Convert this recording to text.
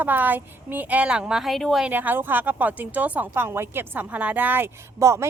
บาย มีแอร์หลังมาให้ด้วยนะคะ ลูกค้ากระเป๋าจิงโจ้สองฝั่งไว้เก็บสัมภาระได้ เบาะไม่